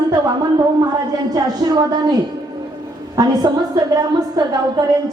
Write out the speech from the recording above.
संत वामनभाऊ महाराज यांच्या आशीर्वादाने आणि समस्त ग्रामस्थ गावकऱ्यांच्या.